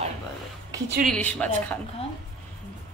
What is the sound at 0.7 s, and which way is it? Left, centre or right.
Speech, centre.